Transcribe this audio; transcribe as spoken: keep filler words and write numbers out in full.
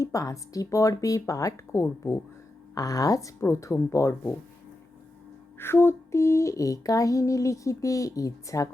পাঁচটি পর্বে পাঠ করব। আজ প্রথম পর্ব। সত্যি এ কাহিনী লিখিতে ইচ্ছা।